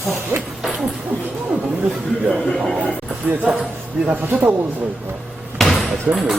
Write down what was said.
너무 좋지, 진짜. 이게 다 자차 타고 오는 수가 있다. 아, 그럼요.